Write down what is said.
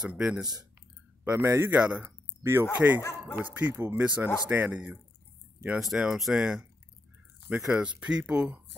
In business. But man, you gotta be okay with people misunderstanding you. You understand what I'm saying? Because people